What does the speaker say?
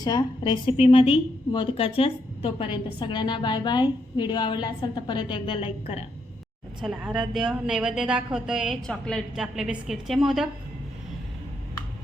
रेसिपीमध्ये मोदकाच्याच. तोपर्यंत सगळ्यांना bye bye. Video आवडला असेल तर परत एकदा लाईक करा. चला, आराध्य नैवेद्य दाखवतोय, चॉकलेटचे आपले बिस्किटचे मोदक.